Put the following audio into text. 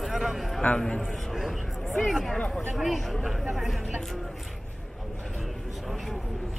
آمين.